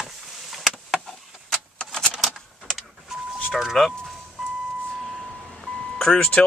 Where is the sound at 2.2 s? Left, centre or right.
Centre.